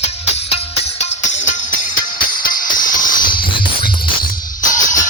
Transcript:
Mid frequency.